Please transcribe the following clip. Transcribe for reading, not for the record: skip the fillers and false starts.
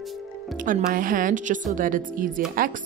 on my hand just so that it's easier access.